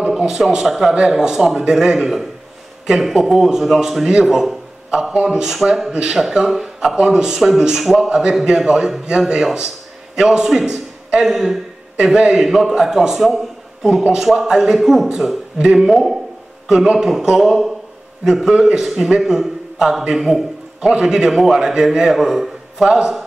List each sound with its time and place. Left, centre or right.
0.7 s a man's voice: centre
4.0 s a man's voice: centre
7.0 s a man's voice: centre
15.9 s a man's voice: centre
16.6 s a man's voice: centre